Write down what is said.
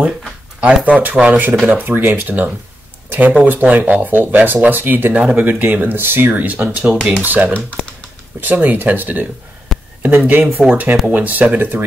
I thought Toronto should have been up 3 games to none. Tampa was playing awful. Vasilevskiy did not have a good game in the series until Game 7, which is something he tends to do. And then Game 4, Tampa wins 7-3.